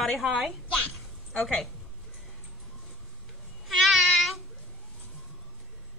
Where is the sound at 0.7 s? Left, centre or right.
Left.